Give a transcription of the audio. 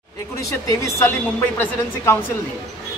1923 साली मुंबई प्रेसिडेन्सी काउन्सिलने.